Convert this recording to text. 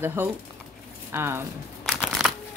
The Haute.